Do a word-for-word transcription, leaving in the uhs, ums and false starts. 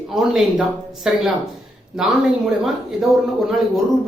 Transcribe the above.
Online தான், சரிங்களா? இந்த ஆன்லைன் மூலயமா ஏதோ ஒரு ஒரு நாளைக்கு ஒரு.